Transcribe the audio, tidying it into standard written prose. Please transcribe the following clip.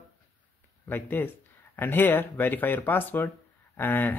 like this, and here verify your password, and